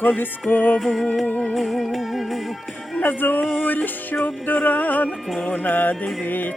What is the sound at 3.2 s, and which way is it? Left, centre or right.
Music, left.